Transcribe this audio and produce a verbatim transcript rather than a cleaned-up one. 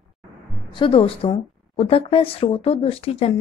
सो दोस्तों, उदक व स्रोतो दुष्टिजन्य।